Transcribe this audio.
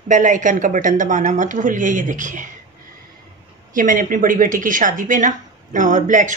Bell icon का button दबाना मत भूलिए। ये देखिए, ये मैंने अपनी बड़ी बेटी की शादी पे ना और ब्लैक।